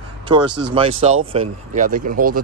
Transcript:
Tauruses myself, and yeah, they can hold a